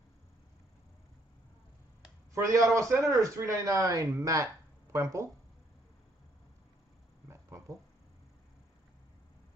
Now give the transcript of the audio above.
For the Ottawa Senators, 399, Matt Puempel. Matt Puempel.